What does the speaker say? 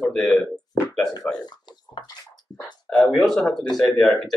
For the classifier. We also have to decide the architecture.